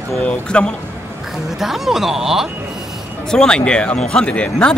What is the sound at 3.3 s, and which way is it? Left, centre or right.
Speech, centre.